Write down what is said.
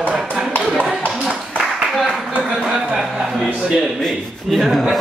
You scared me. Yeah.